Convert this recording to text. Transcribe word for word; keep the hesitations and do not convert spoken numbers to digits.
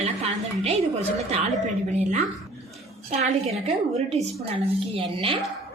நல்லா கலந்து விட்டு இது கொஞ்சம் தாளிப்பு ரெடி பண்ணிடலாம். தாளிக்கிறதுக்கு ஒரு டீஸ்பூன் அளவுக்கு எண்ணெய்.